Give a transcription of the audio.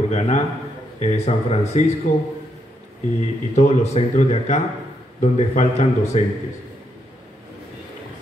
Ganá, San Francisco y todos los centros de acá donde faltan docentes.